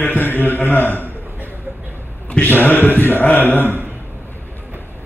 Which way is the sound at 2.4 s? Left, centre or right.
Left.